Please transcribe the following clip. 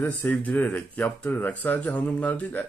Sevdirerek, yaptırarak sadece hanımlar değil.